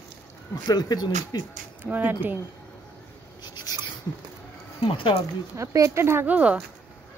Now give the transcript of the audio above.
মাথা লেগেছো নাকি? ঘোড়ার ডিম। মাথা হাত দিয়ে। পেটটা ঢাকো গো।